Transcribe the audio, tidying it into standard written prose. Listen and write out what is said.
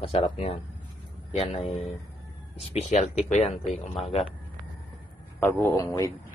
Kasarap niyan. Yan ay specialty ko yan tuwing umaga. Bagoong with.